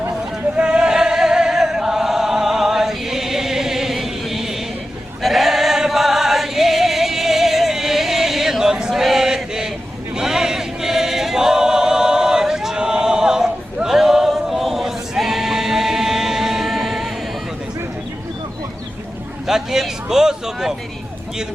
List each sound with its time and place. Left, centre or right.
0.5 s chant: centre
5.2 s music: centre
10.2 s choir: centre
19.5 s a sound: centre